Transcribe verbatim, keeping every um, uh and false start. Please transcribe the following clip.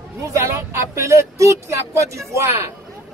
Nous allons appeler toute la Côte d'Ivoire.